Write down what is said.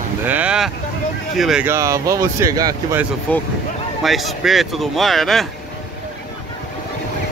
Né? Que legal. Vamos chegar aqui mais um pouco mais perto do mar, né?